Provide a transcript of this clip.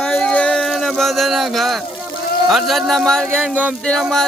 આવી ગયો ને બધાના હર્ષદના માર્ગે ને ગોમતીના માર્ગે.